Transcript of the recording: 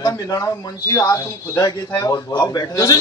मिलना मन छी, आज तुम खुद आगे थे। आओ बैठो।